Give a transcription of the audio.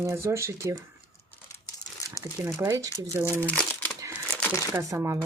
Зошитів. Такі наклеїчки взяли ми. Дочка сама.